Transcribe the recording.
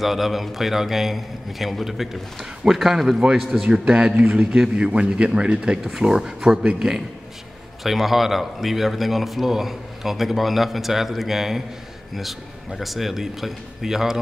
Out of it, and we played our game. We came up with the victory. What kind of advice does your dad usually give you when you're getting ready to take the floor for a big game? Play my heart out, leave everything on the floor. Don't think about nothing until after the game. And it's, like I said, leave your heart.